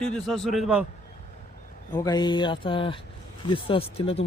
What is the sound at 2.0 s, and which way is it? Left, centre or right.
Speech, centre.